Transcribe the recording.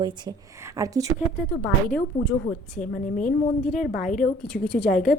রয়েছে। আর কিছু ক্ষেত্রে তো বাইরেও পুজো হচ্ছে, মানে মেন মন্দিরের বাইরেও কিছু কিছু জায়গায়।